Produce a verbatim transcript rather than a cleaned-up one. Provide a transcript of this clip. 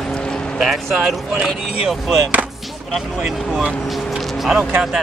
Backside one eighty heel flip. That's what I've been waiting for. I don't count that.